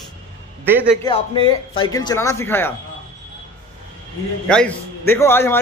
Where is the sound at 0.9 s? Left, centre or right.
Centre.